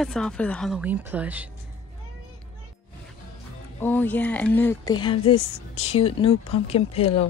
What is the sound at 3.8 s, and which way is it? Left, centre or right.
A woman's voice, centre.